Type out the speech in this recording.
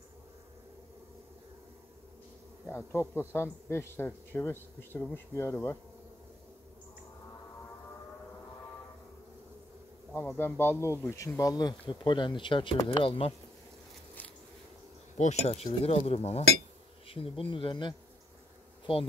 Yani toplasan 5 çerçeve sıkıştırılmış bir arı var. Ama ben ballı olduğu için ballı ve polenli çerçeveleri almam. Boş çerçeveleri alırım ama. Şimdi bunun üzerine fondant.